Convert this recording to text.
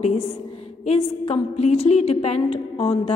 Is completely depend on the